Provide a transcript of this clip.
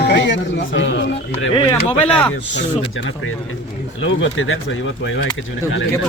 So ಅಂದ್ರೆ ಜನಪ್ರಿಯತೆ ಎಲ್ಲವೂ ಗೊತ್ತಿದೆ. ಸೊ ಇವತ್ತು ವೈವಾಹಿಕ ಜೀವನ ಕಾಲ.